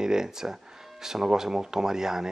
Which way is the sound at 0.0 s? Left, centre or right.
Centre.